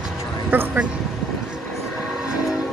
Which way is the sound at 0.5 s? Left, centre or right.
Right.